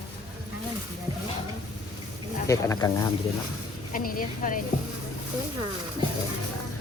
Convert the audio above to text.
หาเงินสิได้ เฮ็ดอันนั้นก็งามอยู่เด้เนาะ อันนี้เด้เท่าไหร่ 150,000